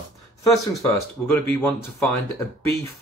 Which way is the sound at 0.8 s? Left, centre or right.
Centre.